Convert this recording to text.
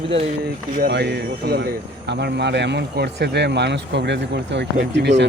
ওই আমার মার এমন করছে যে মানুষ কবিরাজি করছে ওইখানে জিনিস।